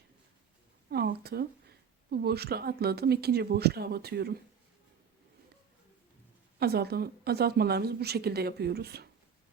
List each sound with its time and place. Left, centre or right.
0.9 s speech: right
6.6 s a woman's voice: right